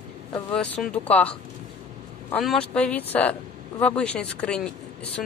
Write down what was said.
в сундуках. Он может появиться в обычной